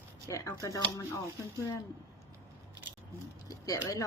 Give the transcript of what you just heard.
แกะเอากระดองมันออกเพื่อนๆ แกะไว้รอ